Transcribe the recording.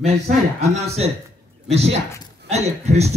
Messiah anaasɛ Mesia ɛyɛ Kristo.